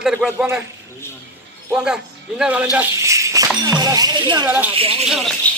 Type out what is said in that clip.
கூடாது, போங்க போங்க. என்ன வேலைங்க? என்ன வேலை? என்ன வேலை? என்ன வேலை?